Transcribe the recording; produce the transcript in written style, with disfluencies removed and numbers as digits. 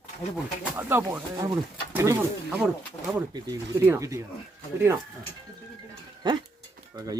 അതിലെ പോണു. അതാ പോണെ. ആ പോണു, ഇവിടെ പോണു, ആ പോണു, ആ പോണു. കിട്ടിയോ? കിട്ടിയോ? ഏ? കൈ.